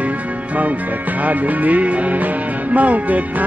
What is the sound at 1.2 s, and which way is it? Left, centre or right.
Speech, right.